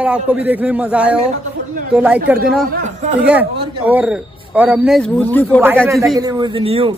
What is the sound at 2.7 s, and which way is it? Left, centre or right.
Speech, right.